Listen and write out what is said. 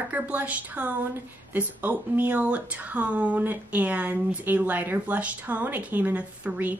Darker blush tone, this oatmeal tone, and a lighter blush tone. It came in a 3